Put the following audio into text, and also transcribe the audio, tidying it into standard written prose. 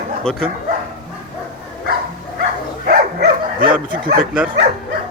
Bakın. Diğer bütün köpekler.